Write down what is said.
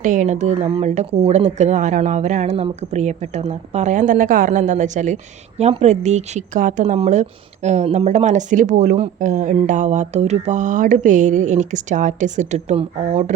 ചെയ്യണത് നമ്മളുടെ കൂടെ നിൽക്കുന്നത് ആരാണോ അവരാണ് നമുക്ക് പ്രിയപ്പെട്ടതെന്ന് പറയാൻ തന്നെ കാരണം എന്താണെന്ന് വെച്ചാൽ, ഞാൻ പ്രതീക്ഷിക്കാത്ത, നമ്മളുടെ മനസ്സിൽ പോലും ഉണ്ടാവാത്ത ഒരുപാട് പേര് എനിക്ക് സ്റ്റാറ്റസ് ഇട്ടിട്ടും ഓർഡർ.